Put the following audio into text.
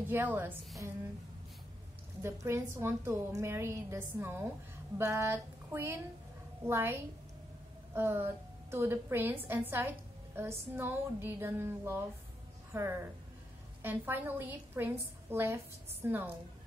Jealous, and the prince want to marry the Snow, but queen lied to the prince and said Snow didn't love her. And finally, prince left Snow.